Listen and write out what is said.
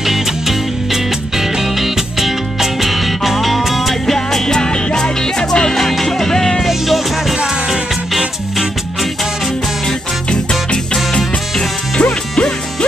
Ay, ay, ay, ay, qué borracho vengo, carnal.